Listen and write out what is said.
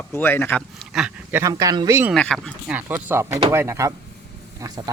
ด้วยนะครับอ่ะจะทำการวิ่งนะครับอ่ะทดสอบให้ด้วยนะครับ อ่ะสตา